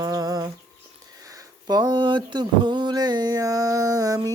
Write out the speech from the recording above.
পথ ভুলে আমি।